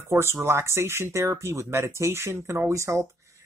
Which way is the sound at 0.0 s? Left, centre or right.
Right.